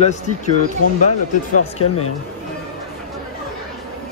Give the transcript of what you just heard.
Plastique 30 balles, peut-être falloir se calmer, hein.